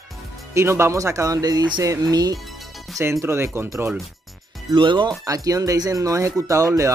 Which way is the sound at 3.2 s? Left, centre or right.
Right.